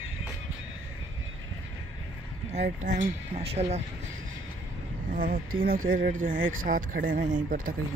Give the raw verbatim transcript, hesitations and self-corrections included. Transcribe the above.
At time माशाल्लाह तीनों carat जो है एक साथ खड़े हुए हैं यहीं पर तकरीबन।